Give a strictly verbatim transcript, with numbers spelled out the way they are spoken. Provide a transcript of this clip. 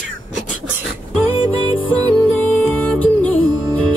Laid back Sunday afternoon.